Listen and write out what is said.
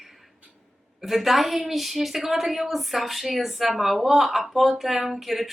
Wydaje mi się, że tego materiału zawsze jest za mało, a potem, kiedy